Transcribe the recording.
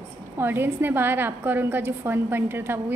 Audience ने बाहर आपका और उनका जो फन बंटर था वो भी।